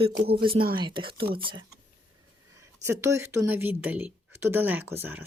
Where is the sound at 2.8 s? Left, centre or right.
Centre.